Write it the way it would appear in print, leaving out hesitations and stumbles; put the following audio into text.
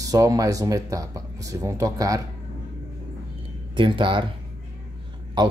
Só mais uma etapa. Vocês vão tocar, tentar.